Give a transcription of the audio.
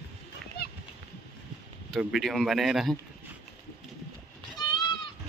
तो वीडियो में बने रहें।